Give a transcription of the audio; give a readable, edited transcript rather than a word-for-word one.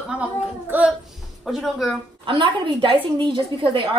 My mama can cook. What you doing, girl? I'm not going to be dicing these just because they are.